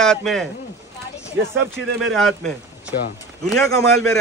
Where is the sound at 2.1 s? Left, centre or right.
Centre.